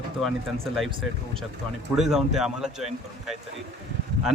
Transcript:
शकतो आणि त्यांचं लाईफ सेट होऊ शकतो आणि पुढे जाऊन ते आम्हाला जॉईन करून काहीतरी.